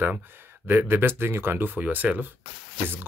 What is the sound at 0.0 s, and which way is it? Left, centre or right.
Speech, right.